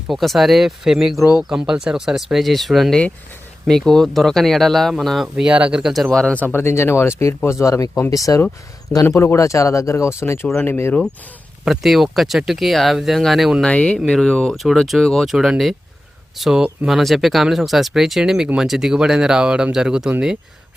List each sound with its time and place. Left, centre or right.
0.1 s speech: centre
5.5 s speech: centre
6.1 s speech: centre
6.5 s speech: left
7.6 s speech: left
9.0 s speech: left
11.6 s speech: centre
13.7 s speech: centre